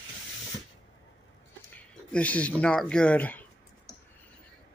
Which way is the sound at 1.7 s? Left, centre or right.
Centre.